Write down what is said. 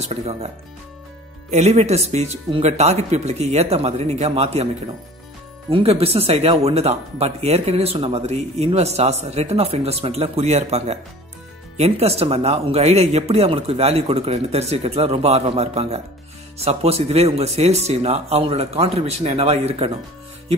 பண்ணிக்கோங்க. Elevator speech உங்கள் target பீப்புளுக்கு ஏற்ற மாதிரி நீங்கள் மாற்றி அமைக்கணும். உங்கள் பிஸ்னஸ் ஐடியா ஒன்று தான், பட் ஏற்கனவே சொன்ன மாதிரி investors return of இன்வெஸ்ட்மெண்ட்டில் குறியாக இருப்பாங்க. என் கஸ்டமர்னா உங்கள் ஐடியா எப்படி அவங்களுக்கு வேல்யூ கொடுக்கணும்னு தெரிஞ்சுக்கிறதுல ரொம்ப ஆர்வமாக இருப்பாங்க. சப்போஸ் இதுவே உங்கள் சேல்ஸ் டீம்னா அவங்களோட கான்ட்ரிபியூஷன் என்னவா இருக்கணும்.